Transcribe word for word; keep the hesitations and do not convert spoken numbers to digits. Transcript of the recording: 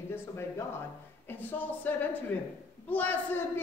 Disobeyed God. And Saul said unto him, Blessed be